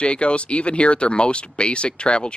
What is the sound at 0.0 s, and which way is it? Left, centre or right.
Speech, left.